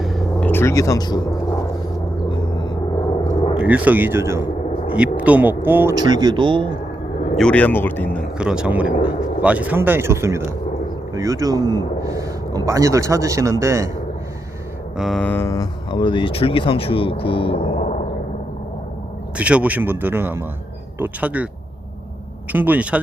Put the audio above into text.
줄기상추 일석이조죠. 잎도 먹고 줄기도 요리해 먹을 수 있는 그런 작물입니다. 맛이 상당히 좋습니다. 요즘 많이들 찾으시는데 아무래도 이 줄기상추 드셔보신 분들은 아마 또 충분히 찾을.